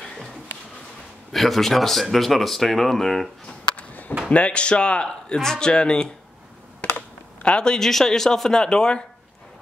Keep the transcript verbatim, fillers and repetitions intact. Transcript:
Yeah, there's not a, there's not a stain on there. Next shot, it's Adley. Jenny. Adley, did you shut yourself in that door?